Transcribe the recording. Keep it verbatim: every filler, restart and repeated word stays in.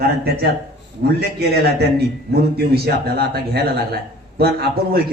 कारण त्याच्यात उल्लेख केलेला आहे त्यांनी, म्हणून तो विषय आपल्याला आता घ्यायला लागलाय. पण आपण ओळखी.